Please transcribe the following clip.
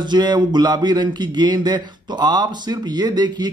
जो है वो गुलाबी रंग की गेंद है। तो आप सिर्फ ये देखिए।